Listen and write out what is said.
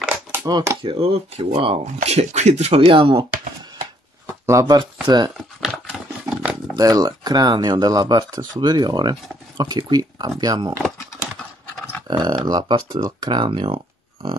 Ok, wow. Ok, qui troviamo la parte del cranio della parte superiore. Ok, qui abbiamo la parte del cranio.